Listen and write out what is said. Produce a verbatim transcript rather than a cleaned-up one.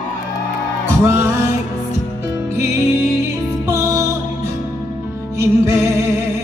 Christ is born in bed.